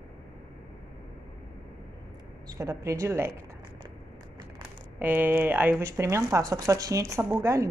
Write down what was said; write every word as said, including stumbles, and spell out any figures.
Acho que é da Predilecta. É, aí eu vou experimentar, só que só tinha de sabor galinha.